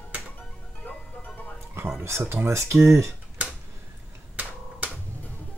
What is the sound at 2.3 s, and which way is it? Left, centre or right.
Speech, right.